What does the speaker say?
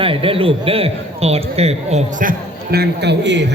ได้เด้อลูกเด้อ ถอดเกิบออกซะ นั่งเก้าอี้